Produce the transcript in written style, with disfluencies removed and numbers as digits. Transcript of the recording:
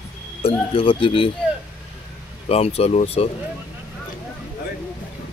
आनी तेच्या खातीर काम चालू आसा.